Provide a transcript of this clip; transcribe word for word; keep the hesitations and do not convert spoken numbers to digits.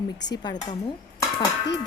Mixie పడతాము. పట్టి.